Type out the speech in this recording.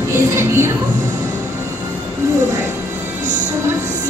Isn't it beautiful? You were right. There's so much to see.